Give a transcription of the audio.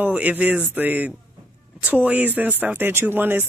If it's the toys and stuff that you want to